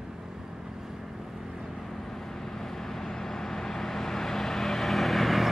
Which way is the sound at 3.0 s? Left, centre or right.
Centre.